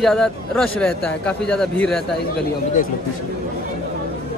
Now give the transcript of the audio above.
ज़्यादा रश रहता है, काफ़ी ज़्यादा भीड़ रहता है इस गलियों में। देख लो पीछे।